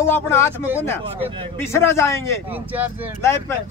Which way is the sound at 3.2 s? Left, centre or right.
Centre.